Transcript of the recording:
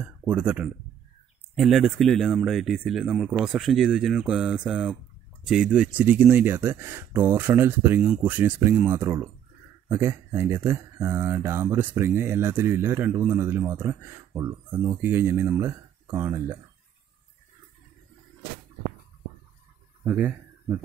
കൊടുത്തിട്ടുണ്ട്. എല്ലാ ഡിസ്കിലും ഇല്ല. നമ്മുടെ ATCയിൽ നമ്മൾ ക്രോസ് സെക്ഷൻ ചെയ്ത് വെച്ചിരിക്കുന്നതിന്റെ അകത്ത് ടോർഷണൽ സ്പ്രിങ്ങും കുഷൻ സ്പ്രിങ്ങും മാത്രമേ ഉള്ളൂ. ഓക്കെ, അതിന്റെ അകത്ത് ഡാമ്പർ സ്പ്രിങ് എല്ലാത്തിലും ഇല്ല, 2-3 എണ്ണത്തിൽ മാത്രമേ ഉള്ളൂ. അത് നോക്കി കഴിഞ്ഞിട്ടുണ്ടെങ്കിൽ നമ്മൾ കാണില്ല. ഓക്കെ.